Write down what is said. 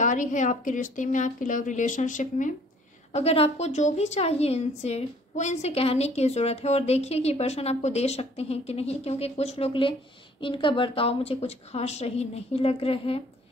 आ रही है आपके रिश्ते में, आपके लव रिलेशनशिप में। अगर आपको जो भी चाहिए इनसे, वो इनसे कहने की ज़रूरत है और देखिए कि पर्सन आपको दे सकते हैं कि नहीं, क्योंकि कुछ लोग लिए इनका बर्ताव मुझे कुछ खास सही नहीं लग रहा है।